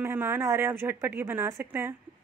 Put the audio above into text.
मेहमान आ रहे हैं, आप झटपट ये बना सकते हैं।